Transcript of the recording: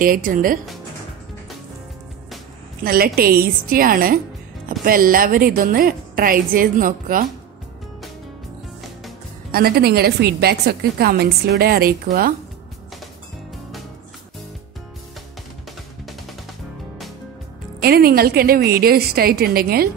ആയിട്ടുണ്ട്. നല്ല ടേസ്റ്റിയാണ്. അപ്പോൾ എല്ലാവരും ഇതൊന്ന് ട്രൈ ചെയ്ത് നോക്കുക. എന്നിട്ട് നിങ്ങളുടെ ഫീഡ്ബാക്സ് ഒക്കെ കമൻസിലൂടെ അറിയിക്കുക. ഇനി നിങ്ങൾക്ക് എന്റെ വീഡിയോ ഇഷ്ടമായിട്ടുണ്ടെങ്കിൽ